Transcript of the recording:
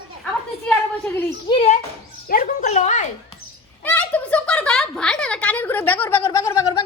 আবার তুই চেয়ারে বসে গেলি কি রে? এরকম করলে হয়? এই তুমি চুপ করো তো, ভালটা না কানের ঘুরে বেগর বেগর বেগর বেগর।